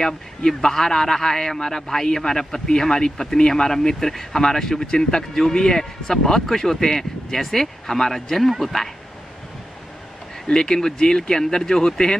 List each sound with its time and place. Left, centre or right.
0.0 s a man's voice: centre
10.4 s a man's voice: centre